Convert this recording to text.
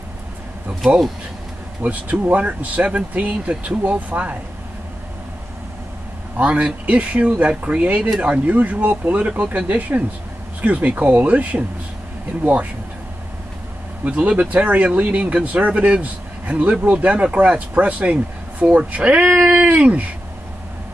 The vote was 217 to 205 on an issue that created unusual political conditions, excuse me, coalitions in Washington, with libertarian leading conservatives and liberal Democrats pressing for change.